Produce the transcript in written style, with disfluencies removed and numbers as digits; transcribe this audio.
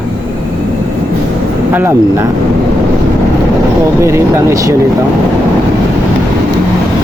Alam na. Overheat ang issue nito.